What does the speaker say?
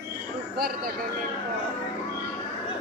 Bubar dagang kok.